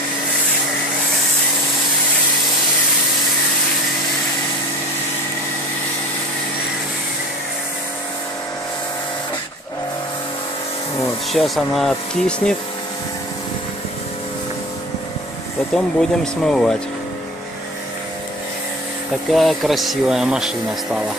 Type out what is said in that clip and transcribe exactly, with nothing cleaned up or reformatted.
Вот, сейчас она откиснет. Потом будем смывать. Такая красивая машина стала.